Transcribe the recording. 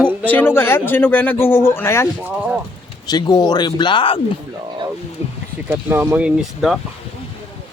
Sino ga yan? Sino ga yan naghuhuho na yan? Si Gory Vlog. Vlog. Sikat na mangingisda.